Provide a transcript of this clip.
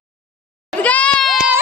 Go!